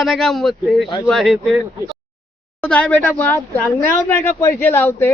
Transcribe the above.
नाही का मग ते शिवाय हे ते आहे बेटा, मला चालण्यावर नाही का पैसे लावते.